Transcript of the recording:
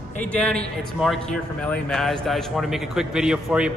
Hey Danny, it's Mark here from LA Mazda. I just want to make a quick video for you.